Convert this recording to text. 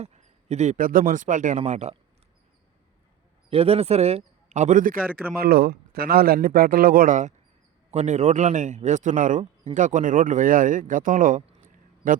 ఇది పెద్ద మున్సిపాలిటీ అన్నమాట. ఏదైనా సరే అభివృద్ధి కార్యక్రమాల్లో తెనాలి అన్ని పేటల్లో కూడా కొన్ని రోడ్లని వేస్తున్నారు. ఇంకా కొన్ని రోడ్లు వేయాలి. గత